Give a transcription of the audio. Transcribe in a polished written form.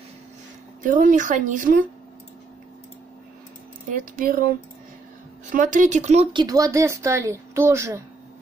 Беру механизмы. Это берем. Смотрите, кнопки 2D стали тоже.